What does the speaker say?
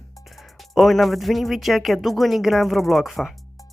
Oj, nawet wy nie wiecie, jak ja długo nie grałem w Robloxa.